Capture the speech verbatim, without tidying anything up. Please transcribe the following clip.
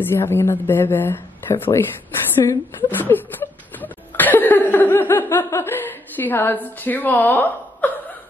Is he having another bear bear? Hopefully soon. She has two more.